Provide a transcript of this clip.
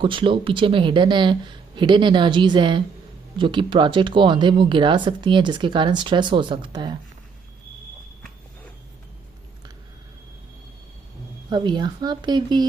कुछ लोग पीछे में हिडन है, हिडन एनर्जीज हैं जो कि प्रोजेक्ट को औंधे मुंह गिरा सकती हैं, जिसके कारण स्ट्रेस हो सकता है। अब यहाँ पे भी।